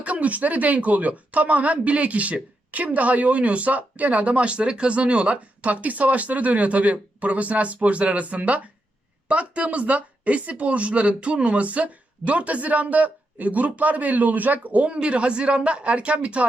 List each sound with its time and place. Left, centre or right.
0.0 s speech: right